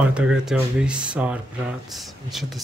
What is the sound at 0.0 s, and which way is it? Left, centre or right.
Speech, centre.